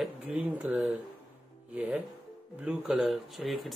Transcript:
Green colour, ये है blue colour. चलिए।